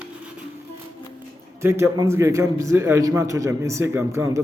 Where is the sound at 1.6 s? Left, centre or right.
Centre.